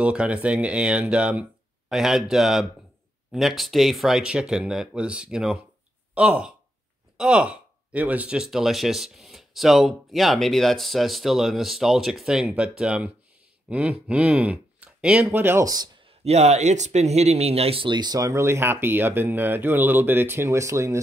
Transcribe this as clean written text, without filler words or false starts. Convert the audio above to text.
Kind of thing. And I had next day fried chicken that was, you know, oh, it was just delicious. So yeah, maybe that's still a nostalgic thing, but and what else? Yeah, it's been hitting me nicely, so I'm really happy. I've been doing a little bit of tin whistling this